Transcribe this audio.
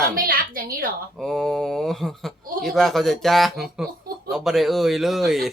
ไม่รับอย่างนี้เหรอ โอ้ คิดว่าเขาจะจ้าง เขาไม่ได้เอ่ยเลย